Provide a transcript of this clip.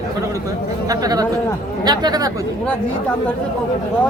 ছোট করে কই, 1 টাকা দাম কই, 1 টাকা দাম কই। ওরা দিয়ে দাম ধরেছে।